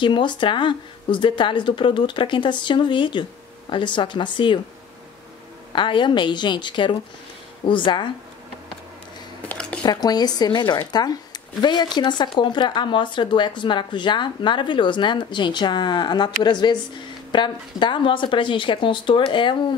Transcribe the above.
Mostrar os detalhes do produto para quem tá assistindo o vídeo. Olha só que macio. Ai, amei, gente. Quero usar para conhecer melhor, tá? Veio aqui nessa compra a amostra do Ekos Maracujá. Maravilhoso, né, gente? A Natura, às vezes, pra dar a amostra pra gente que é consultor, é um...